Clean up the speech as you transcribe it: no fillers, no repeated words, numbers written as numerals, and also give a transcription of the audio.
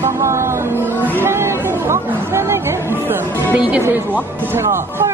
한 3개인가? 3, 4개 있어요. 근데 이게 제일 좋아? 제가 털